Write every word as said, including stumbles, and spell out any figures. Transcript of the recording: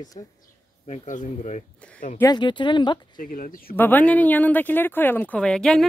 Ben kazayım burayı. Tamam. Gel götürelim bak. Çekil hadi. Şu Babaannenin yanındakileri koyalım kovaya. Gel.